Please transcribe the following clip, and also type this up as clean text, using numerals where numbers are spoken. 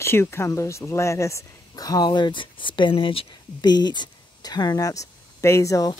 Cucumbers, lettuce, collards, spinach, beets, turnips, basil.